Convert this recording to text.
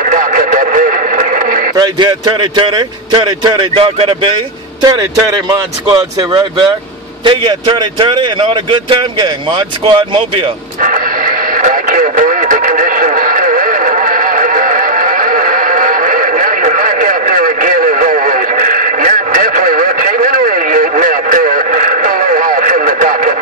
Dock at the Bay. Right there, 30 30, 30 30, Dock of the Bay, 30 30, Mod Squad, say right back. They get 30 30 and all the good time gang, Mod Squad Mobile. I can't believe the conditions still in. Now you're back out there again as always. You're definitely rotating and radiating out there. Aloha from the dock.